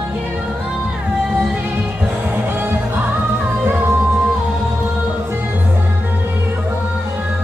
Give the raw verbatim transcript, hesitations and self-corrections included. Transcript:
You my remedy? If our love's insanity, why?